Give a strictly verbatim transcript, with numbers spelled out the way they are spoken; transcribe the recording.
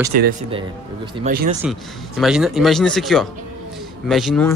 Gostei dessa ideia. Eu gostei. Imagina assim. Imagina, imagina isso aqui, ó. Imagina uma